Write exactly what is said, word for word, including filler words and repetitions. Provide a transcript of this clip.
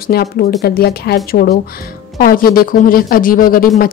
उसने अपलोड कर दिया, खैर छोड़ो। और ये देखो मुझे अजीब गरीब।